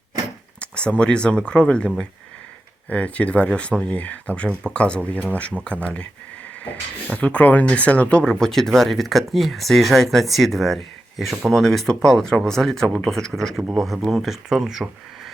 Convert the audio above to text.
Саморізами кровельними ті двері основні, там вже ми показували, є на нашому каналі. А тут кровель не сильно добре, бо ті двері відкатні заїжджають на ці двері. І щоб воно не виступало, треба взагалі було досочку трошки було гиблонути тоншу.